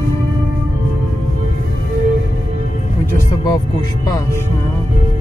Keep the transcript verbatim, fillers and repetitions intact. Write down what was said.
We're just above Koushbash now.